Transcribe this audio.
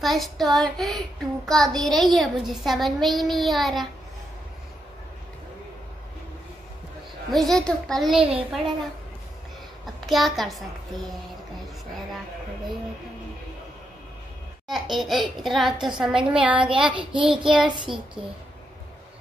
First और to का दे रही है, मुझे समझ में ही नहीं आ रहा, मुझे तो पल्ले नहीं पड़ रहा। अब क्या कर सकती है यार गाइस, यार आपको नहीं होता इतना तो समझ में आ गया ही के और सी के।